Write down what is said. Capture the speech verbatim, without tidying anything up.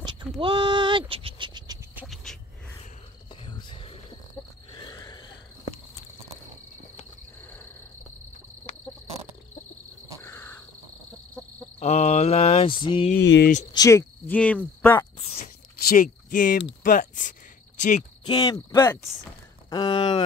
What? All I see is chicken butts, chicken butts, chicken butts. All